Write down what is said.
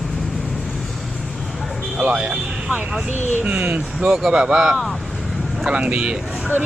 อร่อยอ่ะ หอยเขาดี ลวกก็แบบว่า กำลังดี คือ